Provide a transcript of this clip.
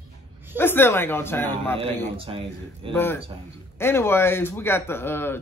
It still ain't gonna change my opinion. It ain't gonna change it. It ain't gonna change it. Anyways, we got the